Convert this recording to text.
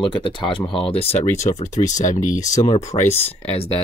Look at the Taj Mahal. This set retail for $370, similar price as that.